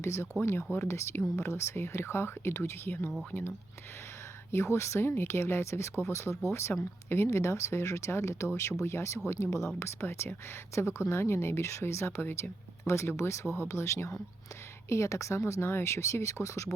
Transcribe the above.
Беззаконня, гордость і умерли в своїх гріхах, ідуть в гієну огняну. Його син, який є військовослужбовцем, він віддав своє життя для того, щоб я сьогодні була в безпеці. Це виконання найбільшої заповіді: возлюби свого ближнього. І я так само знаю, що всі військовослужбовці.